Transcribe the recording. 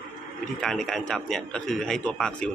วิธีการในการจับเนี่ยก็คือให้ตัวปากซีล